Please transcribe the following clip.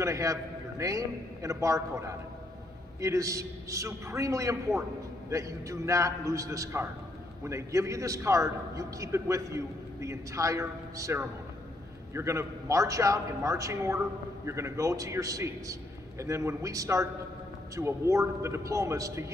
Going to have your name and a barcode on it. It is supremely important that you do not lose this card. When they give you this card, you keep it with you the entire ceremony. You're going to march out in marching order. You're going to go to your seats. And then when we start to award the diplomas to